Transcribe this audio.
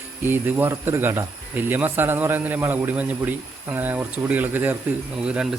ഇത് വറുത്തെടുക്കാം കേട്ടോ. വലിയ മസാല എന്ന് പറയുന്നില്ല, മുളക് പൊടി, മഞ്ഞപ്പൊടി, അങ്ങനെ കുറച്ച് പൊടികളൊക്കെ ചേർത്ത് നമുക്ക് 2